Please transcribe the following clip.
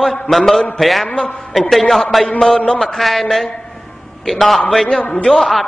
15000 អញទិញអស់30000នោះមួយខែនេះ គេដកវិញយកអត់។